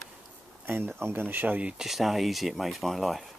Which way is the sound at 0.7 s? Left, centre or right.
Right.